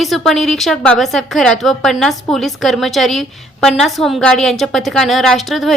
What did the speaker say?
Police उपनिरीक्षक बाबासाहेब खरात व 50 police कर्मचारी, 50 होमगार्ड यांच्या पथकानं राष्ट्रध्वज.